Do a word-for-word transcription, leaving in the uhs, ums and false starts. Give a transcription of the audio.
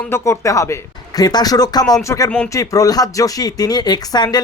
বন্ধ করতে হবে। ক্রেতা সুরক্ষা মন্ত্রকের মন্ত্রী প্রহ্লাদ যোশী তিনি এক্স হ্যান্ডেল।